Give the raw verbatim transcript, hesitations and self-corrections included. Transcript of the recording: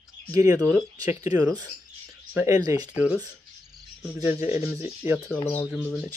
Geriye doğru çektiriyoruz. Ve el değiştiriyoruz. Bunu güzelce elimizi yatıralım avucumuzun içine.